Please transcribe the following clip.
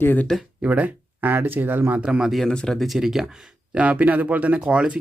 ചെയ്തിട്ട് ഇവിടെ ആഡ് ചെയ്താൽ മാത്രം മതി എന്ന് ശ്രദ്ധിച്ചിരിക്കുക. പിന്നെ അതുപോലെ തന്നെ.